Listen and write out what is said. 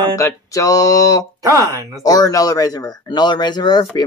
Gacho. Time. Or another amazing rare. Another amazing rare. Be